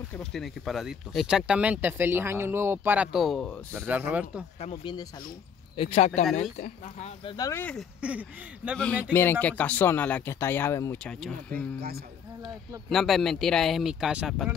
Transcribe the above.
Que los tiene aquí paraditos. Exactamente, feliz año nuevo para todos. ¿Verdad, Roberto? Estamos bien de salud. Exactamente. Ajá, ¿verdad, Luis? No, miren qué casona la que está allá, ve, muchachos. No, pues mentira, es mi casa.